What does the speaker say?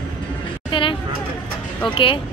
Okay.